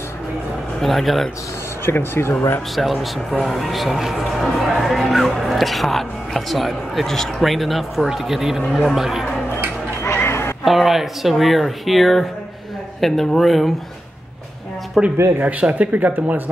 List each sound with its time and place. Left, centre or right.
0.7 s speech: centre
1.9 s speech: left
2.7 s speech: centre
10.1 s a sound: left
10.6 s speech: centre
15.0 s speech: centre
15.4 s speech: right
15.9 s speech: right